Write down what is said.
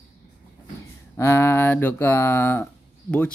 Được bố.